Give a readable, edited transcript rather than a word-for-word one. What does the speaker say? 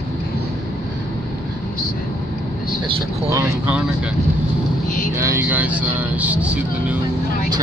It's recording. Oh, it's recording? Okay. Yeah, you guys should see the new